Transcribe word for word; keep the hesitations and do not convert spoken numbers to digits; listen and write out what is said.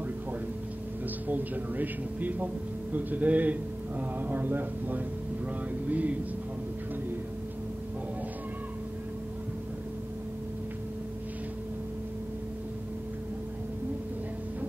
Recording this whole generation of people who today uh, are left like dried leaves upon the tree in fall. I would like to add.